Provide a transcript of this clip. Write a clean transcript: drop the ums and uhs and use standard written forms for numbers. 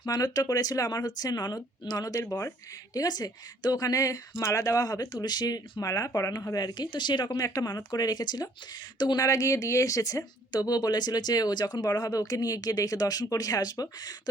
মানতটা করেছিল আমার হচ্ছে ননদের বর, ঠিক আছে। তো ওখানে মালা দেওয়া হবে, তুলসীর মালা পরানো হবে আর কি। তো সেরকমই একটা মানত করে রেখেছিল। তো ওনারা গিয়ে দিয়ে এসেছে। তবুও বলেছিল যে ও যখন বড় হবে ওকে নিয়ে গিয়ে দেখে দর্শন করিয়ে আসবো। তো।